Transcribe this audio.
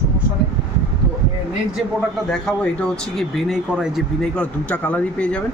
সমস্যা নেই। তো নেক্সট যে প্রোডাক্টটা দেখাবো এটা হচ্ছে কি বিনয় করা। এই যে বিনয় করা দুইটা কালারই পেয়ে যাবেন।